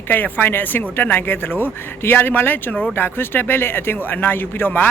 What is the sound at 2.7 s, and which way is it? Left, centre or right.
Speech, centre.